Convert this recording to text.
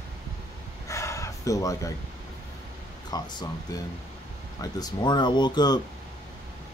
I feel like I caught something. Like this morning I woke up.